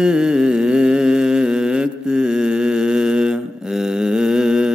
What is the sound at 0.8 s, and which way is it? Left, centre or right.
Mantra, right.